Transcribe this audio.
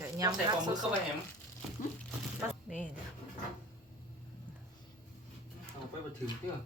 ยำ ใส่ปลาหมึกเข้าไปแหม นี่ เอาไปบ่ถึงเตื้อ